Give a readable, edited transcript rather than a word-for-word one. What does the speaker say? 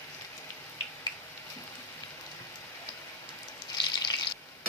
(no speech)